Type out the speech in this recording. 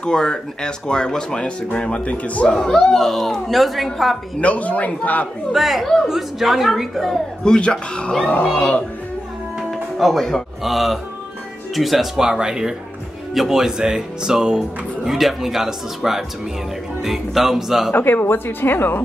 Esquire. What's my Instagram? I think it's well, Nose Ring Poppy. Nose Ring Poppy. But who's Johnny Rico? Who's John? Oh wait, hold on. Juice Esquire right here. Your boy Zay. So you definitely gotta subscribe to me and everything. Thumbs up. Okay, but what's your channel?